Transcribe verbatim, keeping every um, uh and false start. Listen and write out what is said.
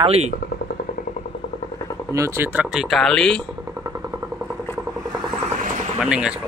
Kali. Nyuci truk di kali. Mending guys.